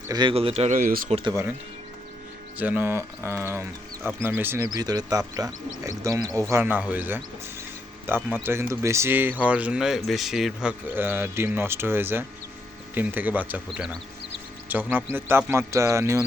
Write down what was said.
রেগুলেটরও use করতে পারেন, যেন আপনার মেশিনের ভিতরে তাপটা একদম ওভার না হয়ে যায়। তাপমাত্রা কিন্তু বেশি হওয়ার জন্য বেশিরভাগ ডিম নষ্ট হয়ে যায়, ডিম থেকে বাচ্চা ফোটে না। যখন আপনি তাপমাত্রা নিয়ন্ত্রণ